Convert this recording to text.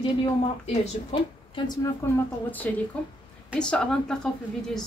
ديال اليوم يعجبكم، كنتمنى نكون ما طولتش عليكم. ان شاء الله نتلاقاو في الفيديو.